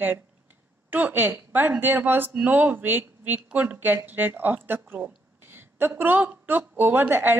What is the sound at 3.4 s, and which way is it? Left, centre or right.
A woman's voice, right.